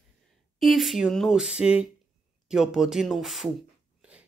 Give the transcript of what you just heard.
If you know say your body no full,